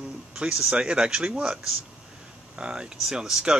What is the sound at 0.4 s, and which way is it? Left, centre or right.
Speech, centre.